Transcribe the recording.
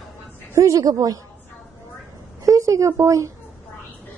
Who's a good boy? Who's a good boy?